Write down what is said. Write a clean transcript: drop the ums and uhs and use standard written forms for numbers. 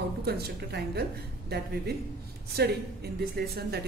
How to construct a triangle, that we will study in this lesson, that.